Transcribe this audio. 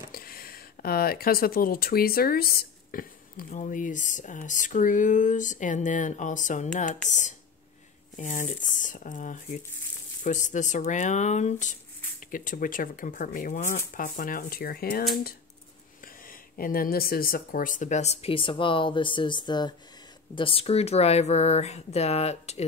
It comes with little tweezers, all these screws, and then also nuts. And it's you push this around to get to whichever compartment you want, pop one out into your hand. And then this is, of course, the best piece of all. This is the screwdriver that